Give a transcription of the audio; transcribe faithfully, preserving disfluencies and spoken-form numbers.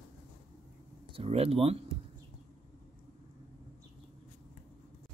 The red one.